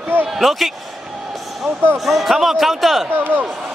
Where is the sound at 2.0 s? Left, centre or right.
Centre.